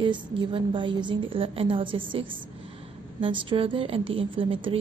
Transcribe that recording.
Is given by using the analgesics, nonsteroidal anti-inflammatory.